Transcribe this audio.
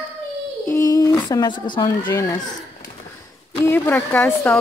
Y se me hace que son jeans. Y por acá está.